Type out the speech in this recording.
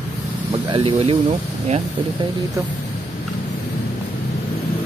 Mag-aliw-aliw, no? Ayan, pwede tayo dito.